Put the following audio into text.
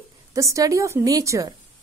The study of nature.